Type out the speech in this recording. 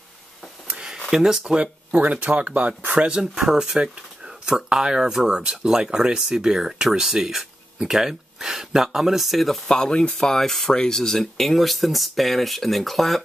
In this clip, we're going to talk about present perfect for IR verbs like recibir, to receive. Okay? Now, I'm going to say the following five phrases in English, then Spanish, and then clap.